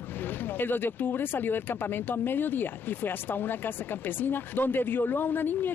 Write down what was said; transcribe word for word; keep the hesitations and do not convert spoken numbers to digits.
El dos de octubre salió del campamento a mediodía y fue hasta una casa campesina donde violó a una niña.